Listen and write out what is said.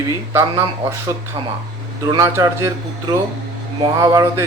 তার নাম অশ্বত্থামা, দ্রোণাচার্যের পুত্র। মহাভারতে।